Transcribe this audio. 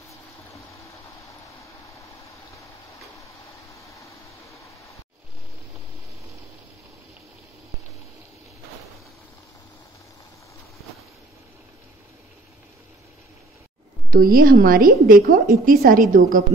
तो ये हमारी देखो इतनी सारी 2 कप।